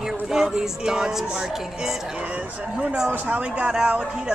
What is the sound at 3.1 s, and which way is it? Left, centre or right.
Speech, right.